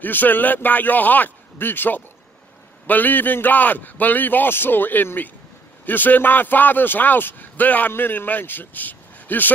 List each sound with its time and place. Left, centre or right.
0.0 s speech: left